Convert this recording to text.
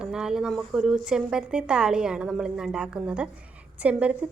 എന്നാൽ നമുക്കൊരു ചെമ്പരത്തി താളിയാണ് നമ്മളിന്ന് ഉണ്ടാക്കുന്നത്. ചെമ്പരത്തി.